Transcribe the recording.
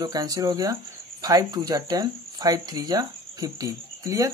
Cancel हो गया, 5 2 जा 10, 5 3 जा 15। क्लियर।